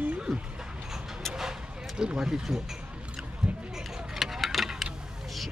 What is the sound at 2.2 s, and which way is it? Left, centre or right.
Speech, centre.